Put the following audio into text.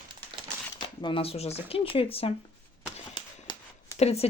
Бо в нас вже закінчується. 30.